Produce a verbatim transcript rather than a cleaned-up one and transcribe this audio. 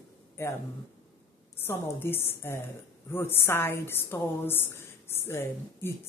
um, some of these uh, roadside stores, um, eat.